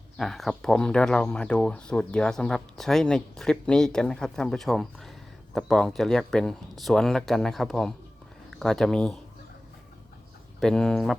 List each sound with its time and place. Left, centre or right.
0.2 s speech: centre
10.6 s speech: centre